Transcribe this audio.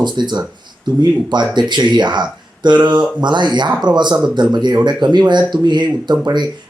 संस्थेचं तुम्ही उपाध्यक्षही आहात. तर मला या प्रवासाबद्दल, म्हणजे एवढ्या कमी वयात तुम्ही हे उत्तमपणे